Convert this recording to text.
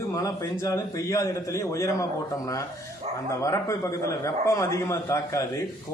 மழை பெஞ்சாலும் பெய்யாத இடத்துலயே உயரமாக போட்டோம்னா அந்த வரப்பு பக்கத்தில் வெப்பம் அதிகமாக தாக்காது.